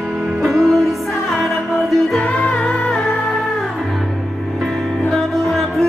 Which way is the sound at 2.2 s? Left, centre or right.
Left.